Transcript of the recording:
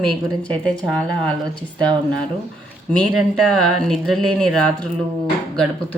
మీ గురించి అయితే చాలా ఆలోచిస్తూ ఉన్నారు. మీరంట నిద్రలేని రాత్రులు గడుపుతూ.